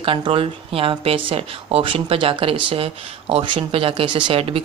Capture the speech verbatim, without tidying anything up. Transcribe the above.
Control यहाँ page set option पर जाकर इसे ऑप्शन पर जाकर इसे सेट भी।